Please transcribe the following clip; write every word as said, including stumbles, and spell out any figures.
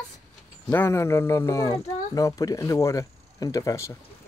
No, no, no, no, no. No, put it in the water. In the Wasser.